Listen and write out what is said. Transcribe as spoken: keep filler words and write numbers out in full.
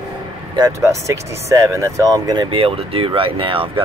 Got up to about sixty-seven. That's all I'm gonna be able to do right now. I've got